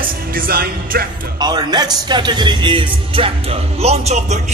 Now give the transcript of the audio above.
Design Tractor. Our next category is Tractor. Launch of the